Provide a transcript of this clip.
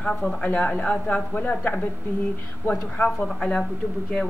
تحافظ على الآثاث ولا تعبث به، وتحافظ على كتبك.